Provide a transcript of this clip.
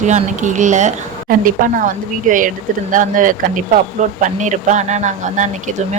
அன்றைக்கி இல்லை. கண்டிப்பாக நான் வந்து வீடியோ எடுத்துருந்தா வந்து கண்டிப்பாக அப்லோட் பண்ணியிருப்பேன். ஆனால் நாங்கள் வந்து அன்றைக்கி எதுவுமே.